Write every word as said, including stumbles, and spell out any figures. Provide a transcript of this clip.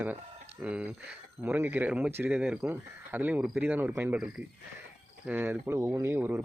தான். முருங்கைக்கீரை ரொம்ப சிறிதாக தான் இருக்கும். அதுலேயும் ஒரு பெரிதான ஒரு பயன்பாடு இருக்குது. அதுபோல் ஒவ்வொன்றுலையும் ஒரு ஒரு.